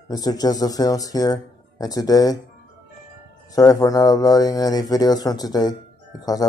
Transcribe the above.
Mr. Jezzel Films here, and today, sorry for not uploading any videos from today, because I